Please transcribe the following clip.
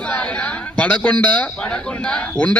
పడకుండా.